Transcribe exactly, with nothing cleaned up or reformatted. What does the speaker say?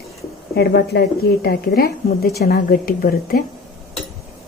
ಎರಡು ಬಟ್ಲು ಅಕ್ಕಿ ಹಿಟ್ಟು ಹಾಕಿದರೆ ಮುದ್ದೆ ಚೆನ್ನಾಗಿ ಗಟ್ಟಿಗೆ ಬರುತ್ತೆ.